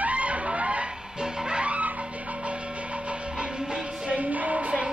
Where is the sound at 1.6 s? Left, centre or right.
Right.